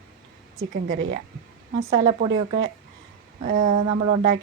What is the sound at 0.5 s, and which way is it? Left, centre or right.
A woman's voice, right.